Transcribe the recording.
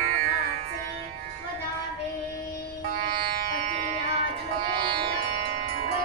वाचे वदावे. अति आधरे.